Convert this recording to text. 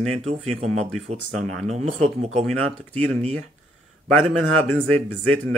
اثنيناتو فيكم ما تضيفوه تستغنوا عنه. بنخلط المكونات كتير منيح. بعد منها بنزل بالزيت.